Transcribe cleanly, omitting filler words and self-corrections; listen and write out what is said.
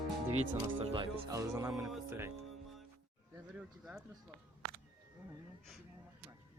Дивіться, наслаждайтесь, але за нами не повторяйте. Я говорю, у тебя отросло?